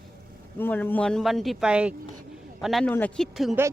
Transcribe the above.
เหมือนวันที่ไป วันนั้นหนูน่ะคิดถึงเบ๊ะ